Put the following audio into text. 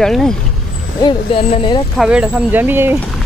चलने एड़े ध्यान नहीं रखा बेड़ा समझा भी।